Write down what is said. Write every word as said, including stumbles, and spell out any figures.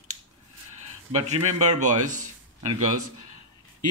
But remember, boys and girls,